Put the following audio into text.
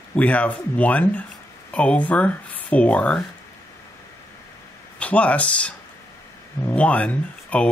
We have 1 over 4 plus 1